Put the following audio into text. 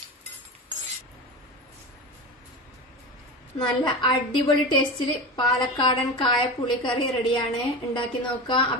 നല്ല അടിപൊളി ടേസ്റ്റിൽ പാലക്കാടൻ കായ പുളിക്കറി റെഡിയാണ്. ഉണ്ടാക്കി നോക്കുക.